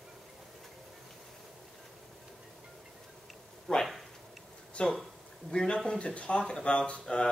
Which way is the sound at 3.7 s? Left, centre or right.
Centre.